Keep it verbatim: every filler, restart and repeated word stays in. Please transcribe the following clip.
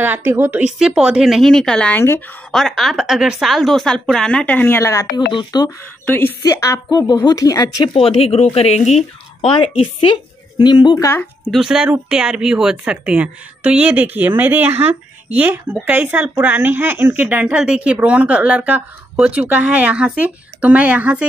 लगाते हो तो इससे पौधे नहीं निकल आएंगे। और आप अगर साल दो साल पुराना टहनियाँ लगाते हो दोस्तों तो इससे आपको बहुत ही अच्छे पौधे ग्रो करेंगी और इससे नींबू का दूसरा रूप तैयार भी हो सकते हैं। तो ये देखिए मेरे यहाँ ये कई साल पुराने हैं, इनके डंठल देखिए ब्राउन कलर का हो चुका है यहाँ से। तो मैं यहाँ से।